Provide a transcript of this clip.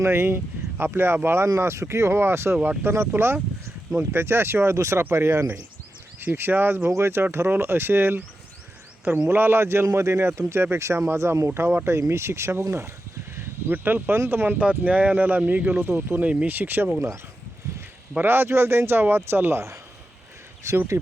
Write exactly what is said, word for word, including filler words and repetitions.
नाही. आपल्या बाळांना सुखी व्हावा असं वाटतं ना तुला? मग त्याच्याशिवाय दुसरा पर्याय नाही. शिक्षाच भोगायचं ठरवलं असेल तर मुलाला जन्म देण्यात तुमच्यापेक्षा माझा मोठा वाटा आहे, मी शिक्षा भोगणार. विठ्ठल पंत म्हणतात, न्याय आणायला मी गेलो तो तू नाही, मी शिक्षा भोगणार. बराच वेळ त्यांचा वाद चालला. शेवटी.